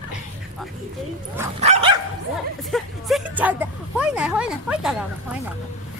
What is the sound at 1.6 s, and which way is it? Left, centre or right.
Dog, centre.